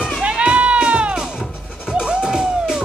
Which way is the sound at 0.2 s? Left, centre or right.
Right.